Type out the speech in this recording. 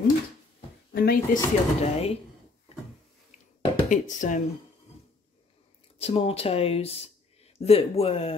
I made this the other day. It's tomatoes that were